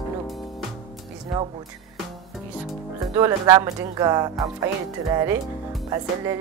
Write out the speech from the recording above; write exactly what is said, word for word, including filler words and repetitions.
No, it's not good. Dole za mu dinga amfani da turare, ba sai.